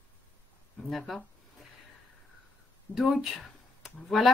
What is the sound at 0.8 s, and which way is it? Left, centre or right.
Speech, centre.